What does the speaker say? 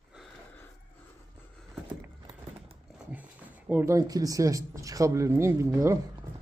Oradan kiliseye çıkabilir miyim bilmiyorum.